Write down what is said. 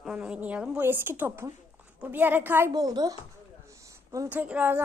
Oynayalım. Bu eski topum. Bu bir ara kayboldu. Bunu tekrardan